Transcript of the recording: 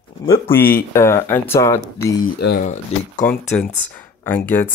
Make we enter the content and get.